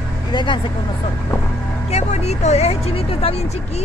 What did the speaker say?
Y vénganse con nosotros. Qué bonito, ese chivito está bien chiquito.